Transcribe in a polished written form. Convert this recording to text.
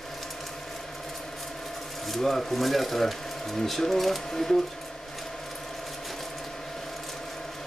Два аккумулятора они все равно идут.